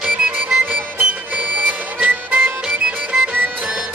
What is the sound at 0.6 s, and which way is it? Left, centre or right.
Music, right.